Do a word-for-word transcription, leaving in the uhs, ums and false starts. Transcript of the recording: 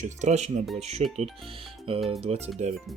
Чи втрачена була, чи що тут е, двадцять дев'ять.